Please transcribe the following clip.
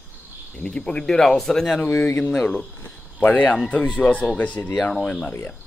എനിക്കിപ്പോൾ കിട്ടിയൊരു അവസരം ഞാൻ ഉപയോഗിക്കുന്നേ ഉള്ളൂ. പഴയ അന്ധവിശ്വാസമൊക്കെ ശരിയാണോ എന്നറിയാം.